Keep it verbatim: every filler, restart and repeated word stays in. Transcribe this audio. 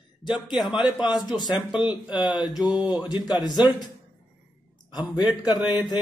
जबकि हमारे पास जो सैंपल जो जिनका रिजल्ट हम वेट कर रहे थे।